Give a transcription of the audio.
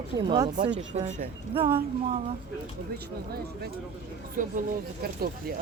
Мало, бачиш, 25. Вообще. Да, мало. Обычно, знаєш, весь все було з картоплі.